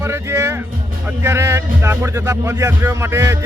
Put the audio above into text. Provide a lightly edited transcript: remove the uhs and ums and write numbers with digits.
જે અત્યારે ડાકોર જતા પદયાત્રીઓ માટે જે